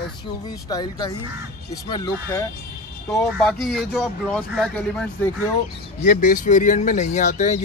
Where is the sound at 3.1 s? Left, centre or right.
Centre.